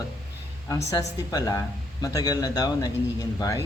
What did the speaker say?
Ang SESTI pala, matagal na daw na ini-invite.